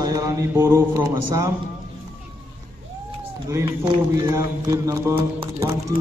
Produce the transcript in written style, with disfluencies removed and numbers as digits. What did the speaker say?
Sayarani Boro from Assam. In lane 4 we have bib number 12.